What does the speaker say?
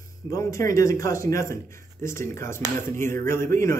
Volunteering doesn't cost you nothing. This didn't cost me nothing either, really, but you know.